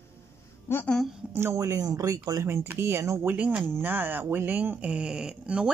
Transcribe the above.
No huelen rico, les mentiría, no huelen a nada, no.